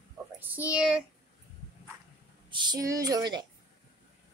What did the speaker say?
Over here. Shoes over there.